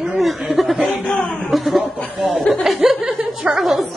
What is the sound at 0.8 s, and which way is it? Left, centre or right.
Speech, centre.